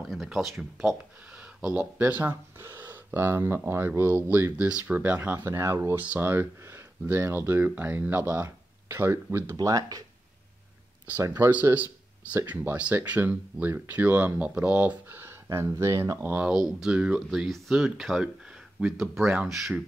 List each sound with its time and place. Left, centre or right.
0.0 s speech: centre
1.7 s speech: centre
5.5 s speech: right
9.6 s speech: right
11.7 s a sound: centre
12.4 s speech: centre; by 16.3 s right
16.3 s speech: centre
16.5 s speech: centre